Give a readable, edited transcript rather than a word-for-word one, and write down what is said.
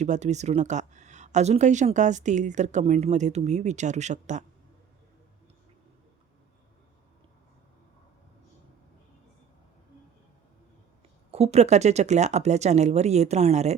अजिबात विसरू नका. अजून काही शंका असतील तर कमेंटमध्ये तुम्ही विचारू शकता. खूप प्रकारच्या चकल्या आपल्या चॅनेलवर येत राहणार आहेत.